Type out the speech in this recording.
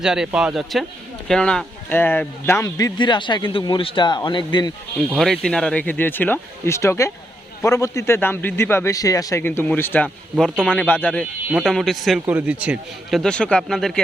বাজারে পাওয়া যাচ্ছে। কেননা দাম বৃদ্ধির আশায় কিন্তু মরিচটা অনেক দিন ঘরেই তিনারা রেখে দিয়েছিল স্টকে, পরবর্তীতে দাম বৃদ্ধি পাবে সেই আশায় কিন্তু মরিচটা বর্তমানে বাজারে মোটামুটি সেল করে দিচ্ছে। তো দর্শক, আপনাদেরকে।